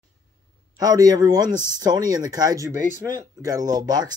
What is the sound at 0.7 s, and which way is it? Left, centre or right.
Speech, centre.